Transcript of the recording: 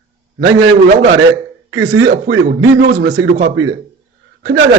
နိုင်ငံကိုရောက်လာတဲ့ ကယ်ဆယ်ရေးအဖွဲ့တွေကို နည်းမျိုးစုံနဲ့ စိတ်ဒုက္ခပေးတယ်။ ခင်ဗျား။